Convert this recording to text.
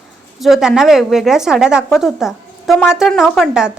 जो त्यांना वेगवेगळ्या साड्या दाखवत होता. तो मात्र न कंटाळता.